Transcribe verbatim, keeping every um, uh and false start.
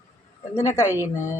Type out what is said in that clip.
എന്തിനാ കരയുന്നത്?